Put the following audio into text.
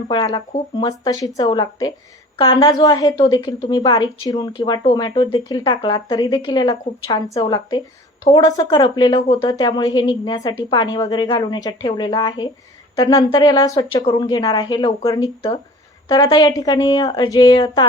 फळाला खूप मस्त अशी चव लागते. कांदा जो आहे तो देखील तुम्ही बारीक चिरून किंवा टोमॅटो देखील टाकला तरी देखील याला खूप छान चव लागते. थोडंसं करपलेलं होतं, त्यामुळे हे निघण्यासाठी पाणी वगैरे घालून याच्यात ठेवलेलं आहे. तर नंतर याला स्वच्छ करून घेणार आहे, लवकर निघतं. तर आता या ठिकाणी जे